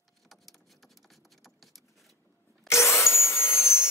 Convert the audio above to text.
(no speech)